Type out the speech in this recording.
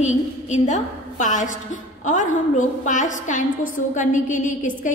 In the past. और हम लोग पास्ट टाइम को शो करने के लिए किसका